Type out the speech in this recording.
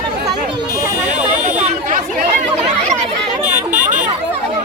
சலுகை இல்லைங்க சார்.